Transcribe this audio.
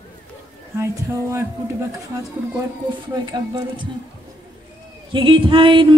አይተው አይሁድ በክፋት ጉድጓድ ቆፍሮ የቀበሩትን የጌታዬን።